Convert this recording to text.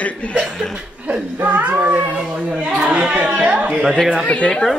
Hello, darling. How are you? Do I take it off the paper?